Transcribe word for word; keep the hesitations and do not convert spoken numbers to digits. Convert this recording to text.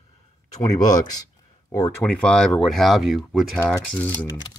twenty bucks or twenty-five or what have you with taxes and